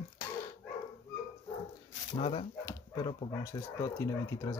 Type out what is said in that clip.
Nada, pero pongamos esto, tiene 23.